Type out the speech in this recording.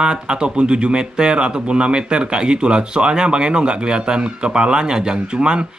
Ataupun 7 meter ataupun 6 meter kayak gitulah. Soalnya Bang Eno nggak kelihatan kepalanya, Jang. Cuman